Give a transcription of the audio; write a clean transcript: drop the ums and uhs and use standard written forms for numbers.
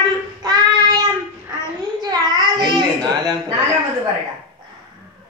കായം അഞ്ചാണ്. നാലാമത് പറയടാ.